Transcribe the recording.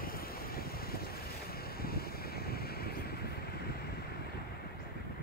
(no speech)